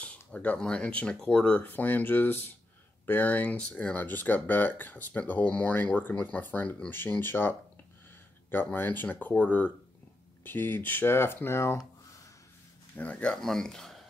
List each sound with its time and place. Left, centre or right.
0.0 s a sound: left
0.6 s speech: centre
1.6 s speech: left
8.7 s speech: left
12.9 s speech: left
13.4 s speech: centre